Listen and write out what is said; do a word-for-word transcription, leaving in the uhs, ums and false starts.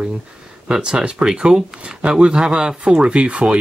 But uh, it's pretty cool. Uh, we'll have a full review for you.